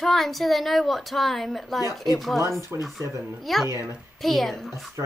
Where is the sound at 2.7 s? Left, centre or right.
Right.